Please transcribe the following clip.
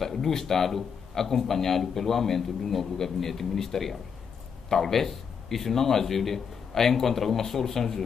Do Estado, acompanhado pelo aumento do novo gabinete ministerial. Talvez isso não ajude a encontrar uma solução.